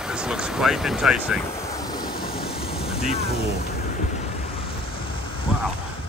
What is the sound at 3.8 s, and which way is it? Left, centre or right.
Vehicle, left.